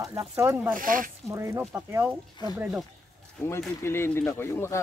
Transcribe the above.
Lacson, Marcos, Moreno, Pacquiao, Robredo. Kung may pipiliin din ako, yung.